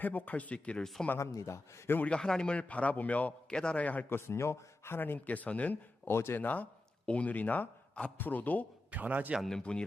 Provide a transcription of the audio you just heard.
회복할 수 있기를 소망합니다. 여러분, 우리가 하나님을 바라보며 깨달아야 할 것은요, 하나님께서는 어제나 오늘이나 앞으로도 변하지 않는 분이라.